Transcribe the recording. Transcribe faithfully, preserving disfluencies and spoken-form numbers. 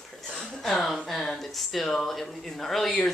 Prison. Um, and it's still, in the early years.